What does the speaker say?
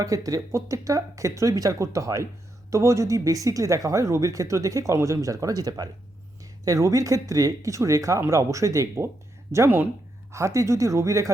ক্ষেত্রে প্রত্যেকটা ক্ষেত্রই বিচার করতে হয়, তবুও যদি বেসিকলি দেখা হয় রবির ক্ষেত্র দেখে কর্মজীবন বিচার করা যেতে পারে। তাই রবির ক্ষেত্রে কিছু রেখা আমরা অবশ্যই দেখব। যেমন হাতে যদি রবি রেখা